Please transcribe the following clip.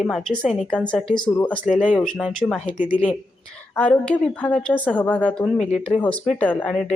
माजी सैनिकांसाठी सुरू असलेल्या योजनांची माहिती दिली. आरोग्य विभागाच्या सहभागातून मिलिटरी हॉस्पिटल आणि.